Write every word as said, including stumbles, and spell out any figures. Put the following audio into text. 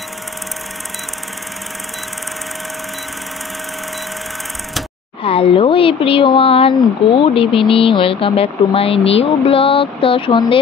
Hello everyone, good evening, welcome back to my new blog. তো সন্ধে।